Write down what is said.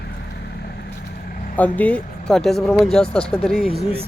अगदी काट्याचं प्रमाण जास्त असलं तरी ही.